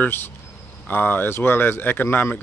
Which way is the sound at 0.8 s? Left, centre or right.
Left.